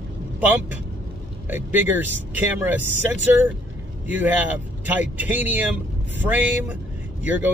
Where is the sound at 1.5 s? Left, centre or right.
Centre.